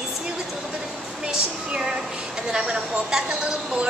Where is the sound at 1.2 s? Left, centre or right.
Centre.